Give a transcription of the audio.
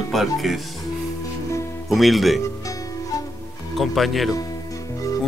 Parques. Humilde. Compañero.